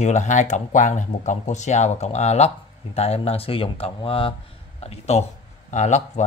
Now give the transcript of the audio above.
Hiệu là hai cổng quang này, một cổng coaxial và cổng analog. Hiện tại em đang sử dụng cổng digital analog và.